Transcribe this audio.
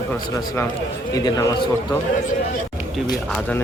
রাসূলুল্লাহ সাল্লাম ঈদের নামাজ পড়তো। টিভি আজানের।